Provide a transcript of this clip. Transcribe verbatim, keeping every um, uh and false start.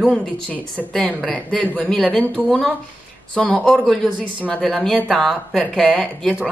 L'undici settembre del duemilaventuno. Sono orgogliosissima della mia età perché dietro